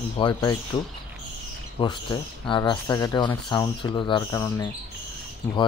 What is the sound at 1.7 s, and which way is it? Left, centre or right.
Speech, centre.